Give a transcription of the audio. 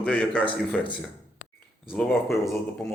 Якась інфекція. Зливав пиво за допомогою.